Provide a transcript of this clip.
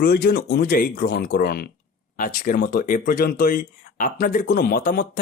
প্রয়োজন অনুযায়ী গ্রহণ করুন। আজকের মতো এ পর্যন্তই। আপনাদের কোনো মতামত